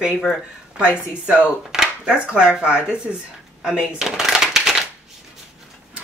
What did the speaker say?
Favor, Pisces. So let's clarify. This is amazing.